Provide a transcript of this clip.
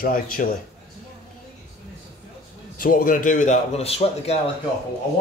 Dry chilli. So what we're going to do with that, I'm going to sweat the garlic off. I